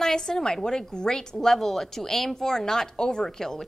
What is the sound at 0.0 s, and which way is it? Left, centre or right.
A woman's voice, centre.